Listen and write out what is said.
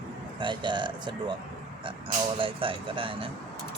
ใครจะสะดวก เอาอะไรใส่ก็ได้นะ